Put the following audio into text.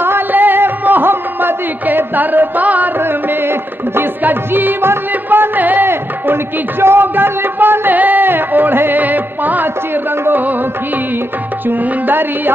वाले मोहम्मद के दरबार में, जिसका जीवन बने उनकी जोगन बने, ओढ़े पांच रंगों की चुंदरिया।